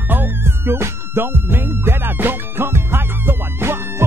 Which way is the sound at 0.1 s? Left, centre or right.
Right.